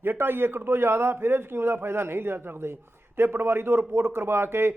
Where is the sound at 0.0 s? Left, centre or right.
Right.